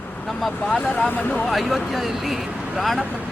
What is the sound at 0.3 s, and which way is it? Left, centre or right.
Speech, centre.